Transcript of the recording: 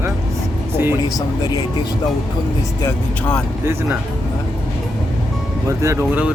कोकणी सौंदर्य आहे ते सुद्धा उठून दिसते अगदी छान. तेच ना, वरती त्या डोंगरावर.